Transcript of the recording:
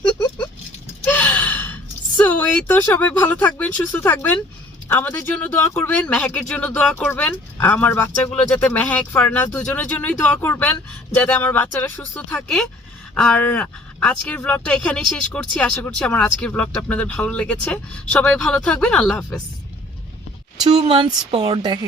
So এই তো, সবাই ভালো থাকবেন, সুস্থ থাকবেন, আমাদের জন্য দোয়া করবেন, মেহেকের জন্য দোয়া করবেন, আমার বাচ্চাগুলো যাতে মেহেক ফারনাজ দুজনের জন্যই দোয়া করবেন যাতে আমার বাচ্চারা সুস্থ থাকে। আর আজকের ব্লগটা এখানেই শেষ করছি। আশা করছি আমার আজকের ব্লগটা আপনাদের ভালো লেগেছে। সবাই ভালো থাকবেন, আল্লাহ হাফেজ। 2 মান্থস পর দেখা।